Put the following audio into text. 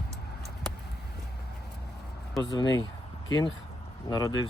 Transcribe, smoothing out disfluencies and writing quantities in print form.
Позивний Кінг народився.